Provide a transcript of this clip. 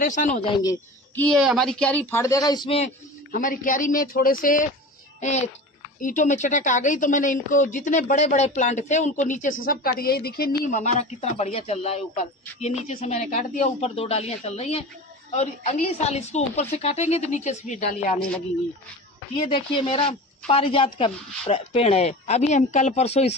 परेशान हो जाएंगे कि ये हमारी क्यारी फाड़ देगा। इसमें हमारी क्यारी में थोड़े से ईंटों में चटक आ गई, तो मैंने इनको जितने बड़े बड़े प्लांट थे उनको नीचे से सब काट दिया। ये देखिए नीम हमारा कितना बढ़िया चल रहा है ऊपर, ये नीचे से मैंने काट दिया, ऊपर दो डालियां चल रही हैं और अगले साल इसको ऊपर से काटेंगे तो नीचे से भी डालियां आने लगेंगी। ये देखिए मेरा पारिजात का पेड़ है, अभी हम कल परसों इस।